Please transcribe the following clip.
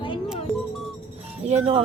Ayan o.